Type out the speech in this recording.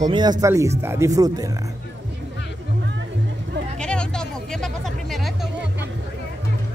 Comida está lista, disfrútenla. ¿Quieres un tomo? ¿Quién va a pasar primero? ¿Esto o vos?